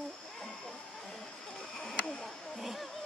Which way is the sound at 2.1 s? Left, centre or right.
Centre.